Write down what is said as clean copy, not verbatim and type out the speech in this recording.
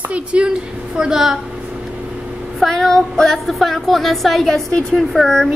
Stay tuned for the final, oh, that's the final coat on that side. You guys stay tuned for me.